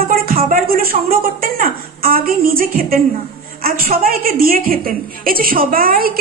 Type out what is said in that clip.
করে খাবারগুলো সংগ্রহ করতেন না, আগে নিজে খেতেন না, আর সবাইকে দিয়ে খেতেন। এই যে সবাইকে।